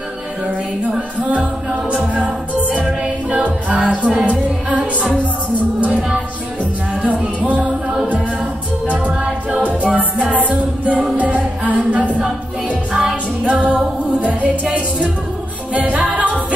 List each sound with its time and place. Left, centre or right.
1.3 s music: right
6.9 s music: right
8.8 s music: right
10.3 s a capella: right
12.2 s music: right
13.4 s a capella: right
14.2 s music: right